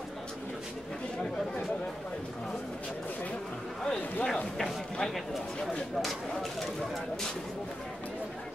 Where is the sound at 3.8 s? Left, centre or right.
Centre.